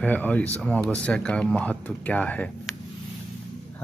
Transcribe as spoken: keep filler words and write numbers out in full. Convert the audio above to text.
है और इस अमावस्या का महत्व क्या है।